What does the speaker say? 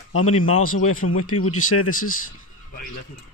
How many miles away from Whitby would you say this is? About 11.